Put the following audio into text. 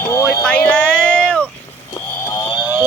โอ้ย ไปแล้ว